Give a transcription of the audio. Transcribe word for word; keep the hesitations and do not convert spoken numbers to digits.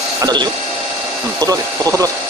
안 자죠 지금? 음, 더 들어가세요. 더, 더, 더 들어가세요.